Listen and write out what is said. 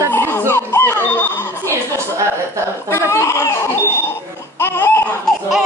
Abriu os olhos. Sim, as duas. Ela tem quantos filhos?